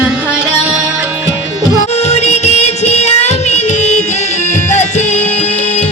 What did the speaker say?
হারা ভরে গেছি আমি নিজের কাছে।